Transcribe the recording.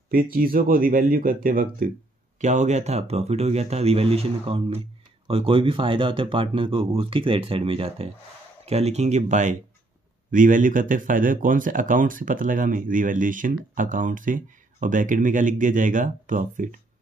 फिर चीज़ों को रिवैल्यू करते वक्त क्या हो गया था, प्रॉफिट हो गया था रिवैल्यूएशन अकाउंट में, और कोई भी फ़ायदा होता है पार्टनर को वो उसकी क्रेडिट साइड में जाता है। क्या लिखेंगे, बाय रिवैल्यू करते फ़ायदा कौन से अकाउंट से पता लगा हमें, रिवैल्यूएशन अकाउंट से, और ब्रैकेट में क्या लिख दिया जाएगा, प्रॉफिट।